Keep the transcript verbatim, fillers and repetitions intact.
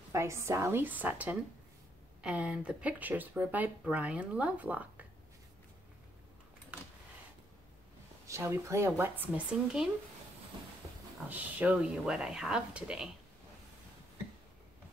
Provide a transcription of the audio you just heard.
By Sally Sutton, and the pictures were by Brian Lovelock. Shall we play a What's Missing game? I'll show you what I have today.